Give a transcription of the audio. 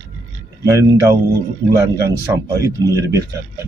Mendaur ulangkan sampah itu menjadi berkat, Pak.